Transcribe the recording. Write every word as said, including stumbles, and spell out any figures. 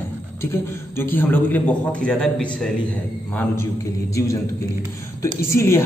ठीक है, जो कि हम लोगों के लिए बहुत ही ज़्यादा विषैली है, मानव जीव के लिए, जीव जंतु के लिए। तो इसीलिए।